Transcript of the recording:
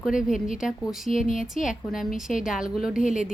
করে ভেন্ডিটা কষিয়ে নিয়েছি। এখন আমি সেই ডালগুলো ঢেলে।